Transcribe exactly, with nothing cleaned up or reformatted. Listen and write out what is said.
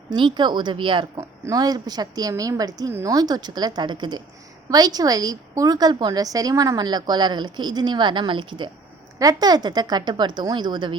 நீக்க உதவியாக இருக்கும். நோய் எதிர்ப்பு சக்தியை மேம்படுத்தி நோய் தொற்றுக்களை தடுக்குது. வயிற்று வலி, புழுக்கள் போன்ற செரிமான மண்டல கோளாறுகளுக்கு இது நிவாரணம் அளிக்குது. இரத்த அழுத்தத்தை கட்டுப்படுத்தவும் இது உதவி.